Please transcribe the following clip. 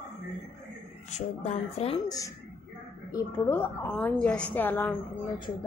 చూద్దాం ఫ్రెండ్స్. ఇప్పుడు ఆన్ చేస్తే ఎలా ఉంటుందో చూద్దాం.